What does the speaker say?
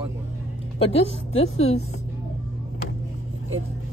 But this is. It's.